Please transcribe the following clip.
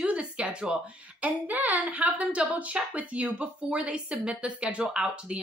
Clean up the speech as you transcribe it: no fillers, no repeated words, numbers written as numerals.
The schedule, and then have them double check with you before they submit the schedule out to the